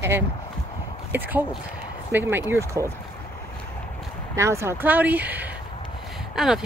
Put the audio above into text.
And it's cold. It's making my ears cold. Now it's all cloudy. I don't know if you